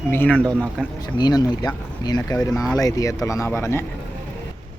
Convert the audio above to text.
മീനുണ്ടോ എന്ന് നോക്കാൻ. പക്ഷെ മീനൊന്നുമില്ല. മീനൊക്കെ അവർ നാളെ തീയത്തുള്ളൂ എന്നാണ് പറഞ്ഞത്.